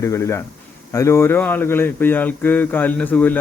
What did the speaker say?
വീടുകളിലാണ്. അതിൽ ഓരോ ആളുകളെ, ഇപ്പോൾ ഇയാൾക്ക് കാലിന് സുഖമില്ല.